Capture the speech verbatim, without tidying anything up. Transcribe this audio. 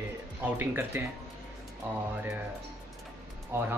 Outing करते हैं और और।